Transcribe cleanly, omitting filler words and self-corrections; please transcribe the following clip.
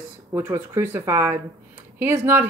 which was crucified. He is not